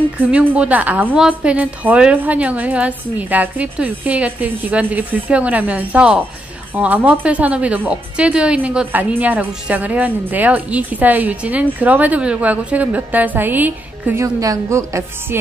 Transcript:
금융보다 암호화폐는 덜 환영을 해왔습니다. 크립토 UK 같은 기관들이 불평을 하면서 암호화폐 산업이 너무 억제되어 있는 것 아니냐라고 주장을 해왔는데요. 이 기사의 요지는 그럼에도 불구하고 최근 몇 달 사이 금융당국